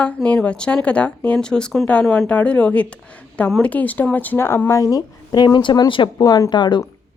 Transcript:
నేను వచ్చాను కదా, నేను చూసుకుంటాను అంటాడు రోహిత్. తమ్ముడికి ఇష్టం వచ్చిన అమ్మాయిని ప్రేమించమని చెప్పు అంటాడు.